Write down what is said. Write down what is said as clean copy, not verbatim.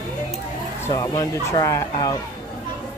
So I wanted to try out.